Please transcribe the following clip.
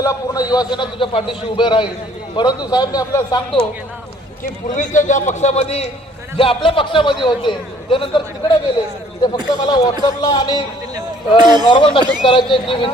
पूर्ण युवासेना तुझ्या पाठीशी उभे राहील. परंतु साहेब, मी आपल्याला सांगतो की पूर्वीच्या ज्या पक्षामध्ये, जे आपल्या पक्षामध्ये होते, ते नंतर तिकडे गेले. ते फक्त मला व्हॉट्सअपला आणि नॉर्मल मेसेज करायचे की.